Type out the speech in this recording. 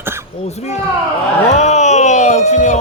오, 3. 와, 혁신이 형.